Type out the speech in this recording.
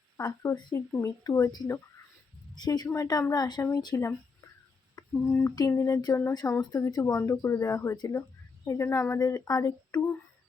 আকস্মিক মৃত্যু হয়েছিল। সেই সময়টা আমরা আসামেই ছিলাম। 3 দিনের জন্য সমস্ত কিছু বন্ধ করে দেওয়া হয়েছিল। এই জন্য আমাদের আরেকটু।